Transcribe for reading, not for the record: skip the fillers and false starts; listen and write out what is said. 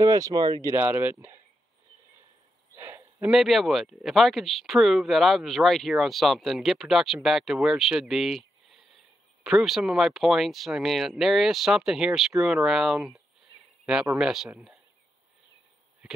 If I was smart, I'd get out of it. And maybe I would. If I could prove that I was right here on something, get production back to where it should be, prove some of my points. I mean, there is something here screwing around that we're missing.